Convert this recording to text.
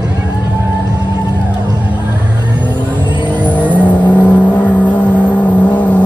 (no speech)